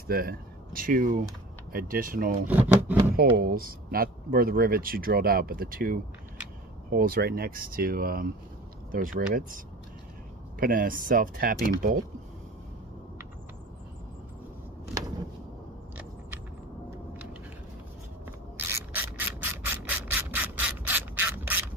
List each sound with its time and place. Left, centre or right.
0.1 s speech: right
2.4 s speech: centre
3.2 s speech: right
10.6 s speech: right
14.9 s a sound: centre
18.6 s a sound: centre